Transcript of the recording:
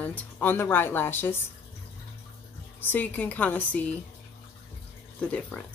On the right lashes, so you can kind of see the difference.